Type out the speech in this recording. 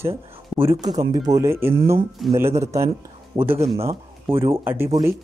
ഉരുക്ക് കമ്പി പോലെ എന്നും നിലനിർത്താൻ ഉതകുന്ന ഒരു അടിപൊളി.